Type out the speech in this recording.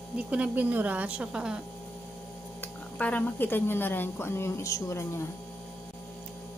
Hindi ko na binura, tsaka para makita nyo na rin kung ano yung itsura niya.